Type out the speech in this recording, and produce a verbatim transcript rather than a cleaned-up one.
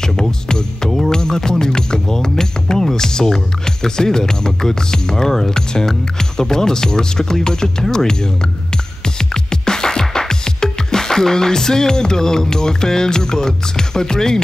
You most adore, I'm that funny-looking long-necked brontosaur. They say that I'm a good Samaritan. The brontosaur is strictly vegetarian. They say I'm dumb, no ifs, ands, or buts. My brain